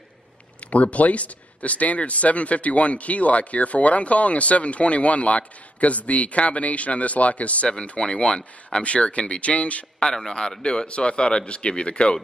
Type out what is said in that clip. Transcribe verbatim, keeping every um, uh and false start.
Replaced the standard seven fifty-one key lock here for what I'm calling a seven twenty-one lock, because the combination on this lock is seven twenty-one. I'm sure it can be changed. I don't know how to do it, so I thought I'd just give you the code.